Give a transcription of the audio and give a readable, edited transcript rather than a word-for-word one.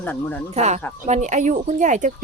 นั่นมื้อนั้นมัน ค่ะ คัก วันนี้อายุคุณยายจัก